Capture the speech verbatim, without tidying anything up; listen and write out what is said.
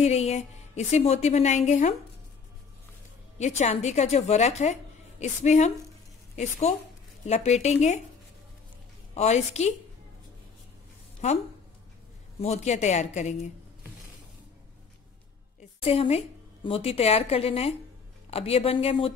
रही है। इसे मोती बनाएंगे हम। ये चांदी का जो वरक है इसमें हम इसको लपेटेंगे और इसकी हम मोतियां तैयार करेंगे। इससे हमें मोती तैयार कर लेना है। अब ये बन गए मोती।